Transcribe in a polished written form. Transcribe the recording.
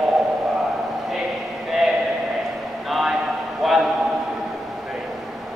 4, 5, 6, 7, 8, 9, 1, 2, 3.